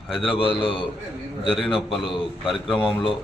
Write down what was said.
హైదరాబాద్లో జరిగిన పలు కార్యక్రమంలో.